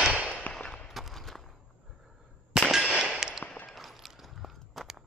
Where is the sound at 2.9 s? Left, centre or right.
Centre.